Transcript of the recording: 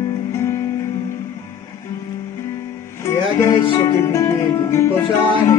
E adesso che mi chiedi di posare.